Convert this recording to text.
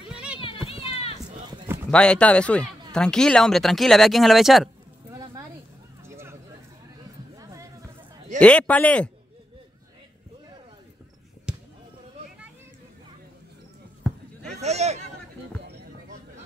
Vaya, ahí está, ve suya. Tranquila, hombre, tranquila, ve a quién se la va a echar. ¡Épale!